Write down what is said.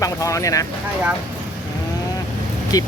บางบัวทองแล้วเนี่ยนะ ใช่ครับ กี่